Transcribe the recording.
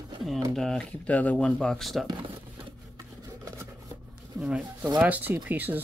And keep the other one boxed up. Alright, the last two pieces